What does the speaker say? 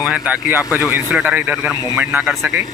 हुए हैं ताकि आपका जो इंसुलेटर है इधर उधर मूवमेंट ना कर सके।